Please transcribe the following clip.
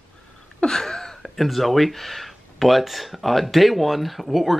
And Zoe. But day one, what we're